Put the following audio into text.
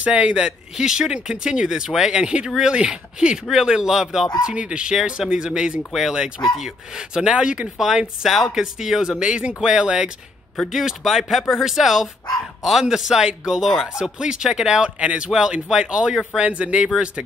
Saying that he shouldn't continue this way, and he'd really love the opportunity to share some of these amazing quail eggs with you. So now you can find Sal Castillo's amazing quail eggs produced by Pepper herself on the site Galora. So please check it out, and as well invite all your friends and neighbors to